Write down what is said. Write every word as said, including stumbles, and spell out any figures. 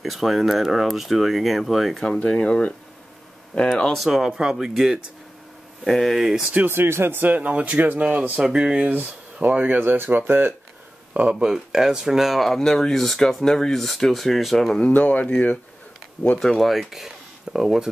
Explaining that, or I'll just do like a gameplay commentating over it. And also I'll probably get a SteelSeries headset, and I'll let you guys know the Siberias. A lot of you guys ask about that. Uh, but as for now, I've never used a Scuf, never used a SteelSeries, so I have no idea what they're like, uh, what to